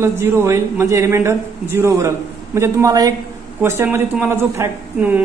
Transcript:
Zero होईल, म्हणजे reminder zero उरल. म्हणजे तुम्हाला एक क्वेश्चनमध्ये तुम्हाला जो फॅक्ट.